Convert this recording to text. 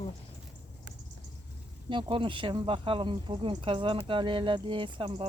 Ne konuşayım bakalım bugün kazanı galeyla diyeysem.